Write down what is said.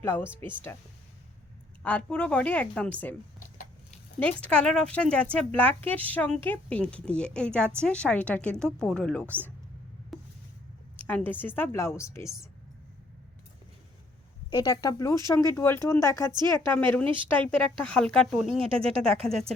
Blouse পিসটা, আর পুরো body একদম same. Next colour option যাচ্ছে ব্ল্যাকের সঙ্গে পিঙ্ক দিয়ে। এই যাচ্ছে শাড়িটার কিন্তু পুরো looks, and this is the blouse piece. এটা একটা ব্লুর সঙ্গে ডুয়াল টোন দেখাচ্ছি, একটা মেরুনিশ টাইপের একটা হালকা টোনিং এটা যেটা দেখা যাচ্ছে।